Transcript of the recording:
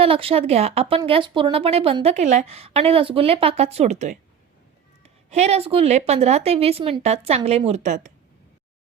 लक्षात घ्या, आपण गॅस पूर्णपणे बंद केलाय आणि रसगुल्ले पाकात सोडतोय. हे रसगुल्ले 15 ते 20 मिनिटात चांगले मुरतात.